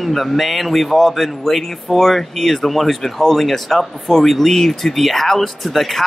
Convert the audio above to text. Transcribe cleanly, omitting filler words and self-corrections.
The man we've all been waiting for. He is the one who's been holding us up before we leave to the house, to the